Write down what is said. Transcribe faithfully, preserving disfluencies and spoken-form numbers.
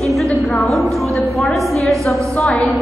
Into the ground through the porous layers of soil.